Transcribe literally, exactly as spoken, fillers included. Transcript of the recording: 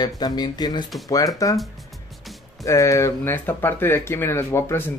También tienes tu puerta. Eh, en esta parte de aquí, miren, les voy a presentar.